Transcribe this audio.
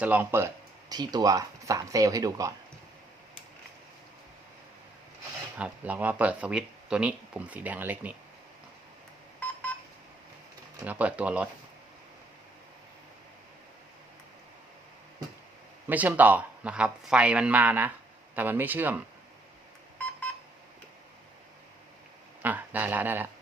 จะลองเปิดที่ตัว3เซลล์ให้ดูก่อน ครับแล้วก็เปิดสวิตช์ตัวนี้ปุ่มสีแดงอันเล็กนี้ แล้วก็เปิดตัวรถ ไม่เชื่อมต่อนะครับไฟมันมานะแต่มันไม่เชื่อม อ่ะได้แล้วได้แล้ว